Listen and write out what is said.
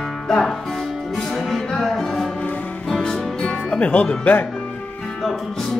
Dad, can you see me, Dad? Can you see me? I've been holding back. No, can you see